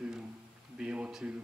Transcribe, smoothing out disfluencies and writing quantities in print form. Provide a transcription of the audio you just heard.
To be able to.